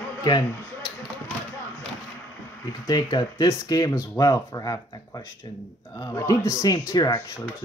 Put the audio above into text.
Again, you can thank this game as well for having that question. I think the same tier, actually, which